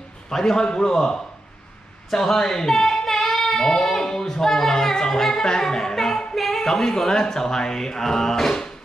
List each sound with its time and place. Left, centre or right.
0.3 s a man's voice: centre
2.1 s a sound: centre
6.3 s speech: centre